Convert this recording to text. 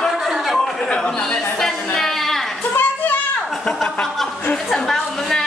医生呐！怎么要跳？要惩罚我们吗？